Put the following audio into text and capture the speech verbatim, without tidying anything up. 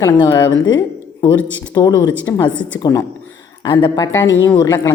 கிழங்க வந்து உரிச்சிட்டு, தோல் உரிச்சிட்டு மசிச்சுக்கணும். அந்த பட்டாணியும் உருளைக்கிழங்கு.